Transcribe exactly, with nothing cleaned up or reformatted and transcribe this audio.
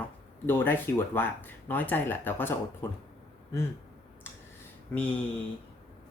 โดได้ keyword ว่าน้อยใจแหละ แต่ก็จะอดทน อืม มี